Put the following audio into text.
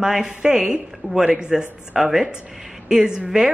My faith, what exists of it, is very